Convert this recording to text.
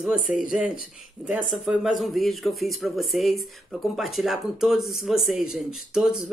Vocês, gente. Então, essa foi mais um vídeo que eu fiz para vocês, para compartilhar com todos vocês, gente. Todos.